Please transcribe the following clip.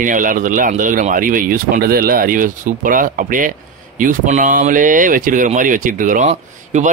விளையாடுறது இல்லை, அந்தளவுக்கு நம்ம அறிவை யூஸ் பண்ணுறதே இல்லை. அறிவை சூப்பராக அப்படியே யூஸ் பண்ணாமலே வச்சிருக்கிற மாதிரி வச்சிட்டு இருக்கிறோம். இப்போ.